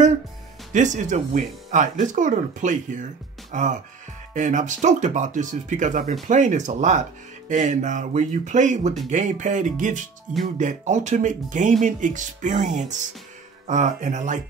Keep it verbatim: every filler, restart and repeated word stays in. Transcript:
This is a win. All right, let's go to the play here. Uh, and I'm stoked about this is because I've been playing this a lot. And uh, when you play with the gamepad, it gives you that ultimate gaming experience. Uh, and I like